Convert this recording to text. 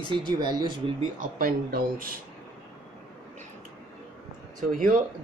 ECG values will be up and downs. So here